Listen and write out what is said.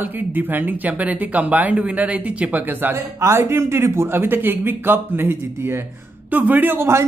की defending champion रही थी, कंबाइंड विनर रही थी चेपक के साथ। आईड्रीम तिरुपुर अभी तक एक भी कप नहीं जीती है। तो वीडियो को भाई।